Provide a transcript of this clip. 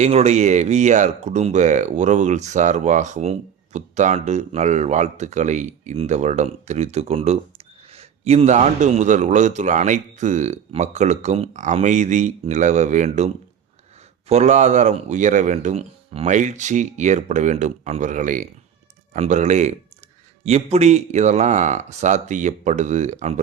எங்களுடைய விஆர் குடும்ப உறவுகள் சார்பாகவும் புத்தாண்டு நல் வாழ்த்துக்களை இந்த வருடம் தெரிவித்துக்கொண்டு, இந்த ஆண்டு முதல் உலகத்தில் உள்ள அனைத்து மக்களுக்கும் அமைதி நிலவ வேண்டும், பொருளாதாரம் உயர வேண்டும், மகிழ்ச்சி ஏற்பட வேண்டும். அன்பர்களே, எப்படி இதெல்லாம் சாத்தியப்படுது?